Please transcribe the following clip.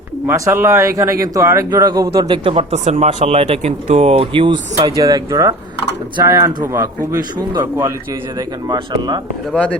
মাশাল্লাহ, এখানে কিন্তু আরেক জোড়া কবুতর দেখতে পারতেছেন। মাশাল্লাহ, এটা কিন্তু হিউজ সাইজের এক জোড়া জায়ান্ট হুমা, খুবই সুন্দর কোয়ালিটি। এই যে দেখেন মাশাল্লাহ। এটা বাদে।